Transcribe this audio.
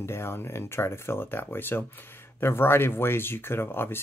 Down and try to fill it that way. So there are a variety of ways you could have obviously.